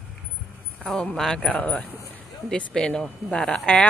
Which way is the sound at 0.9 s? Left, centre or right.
Centre.